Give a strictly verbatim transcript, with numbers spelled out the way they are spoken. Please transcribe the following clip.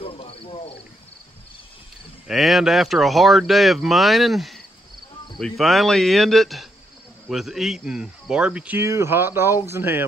And after a hard day of mining, we finally end it with eating barbecue, hot dogs, and hamburgers.